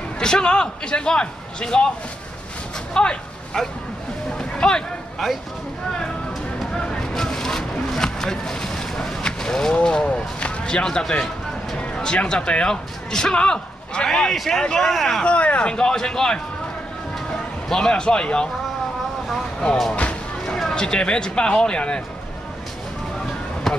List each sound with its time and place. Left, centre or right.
0.2 s speech: centre
2.9 s a sound: left
6.7 s a sound: centre
9.8 s a man's voice: left
14.3 s speech: centre
14.6 s a man's voice: centre
14.9 s speech: centre
15.2 s speech: left
17.6 s speech: centre
19.9 s music: left
20.7 s speech: left